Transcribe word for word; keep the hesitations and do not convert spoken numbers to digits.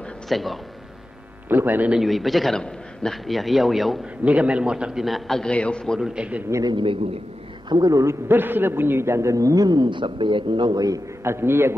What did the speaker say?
Senghor. Mu ne ko waaye nag nañu wéy ba ca kanam, ndax yow yow ni nga mel moo tax dinaa àgg yow fu ma dul egg ak ñeneen ñi may gunge. Xam nga loolu dërs la bu ñuy jàngal ñun soppe yeeg ndongo yi ak ñi yegg.